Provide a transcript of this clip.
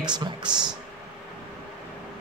X max.